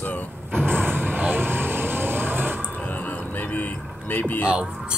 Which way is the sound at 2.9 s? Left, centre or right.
Left.